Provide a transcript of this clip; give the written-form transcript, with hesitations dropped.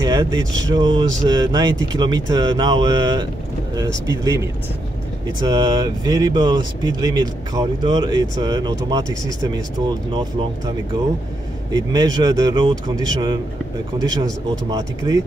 Ahead it shows 90 km an hour speed limit. It's a variable speed limit corridor. It's an automatic system installed not long time ago. It measures the road conditions automatically.